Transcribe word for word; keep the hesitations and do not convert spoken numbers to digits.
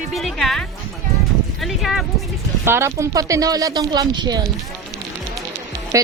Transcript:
Bibili ka? Halika, bumili ka. Para pong patinola tong clamshell.